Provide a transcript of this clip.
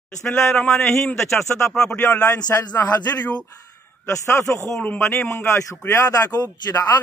بسم الله الرحمن الرحیم. د چارسده پراپرټي آنلاین سیلز نه حاضر یو. د ستاسو خو لومبنې مونږه شکریا ادا کوو چې د.